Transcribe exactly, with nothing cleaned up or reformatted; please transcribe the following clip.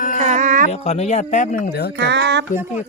ครับ เดี๋ยวขออนุญาตแป๊บหนึ่งเดี๋ยวจัด ครับ พื้นที่